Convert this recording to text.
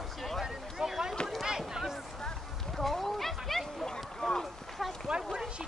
Gold. Why wouldn't she?